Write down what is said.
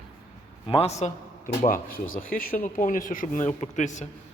Маса, труба все захищено повністю, щоб не опектися.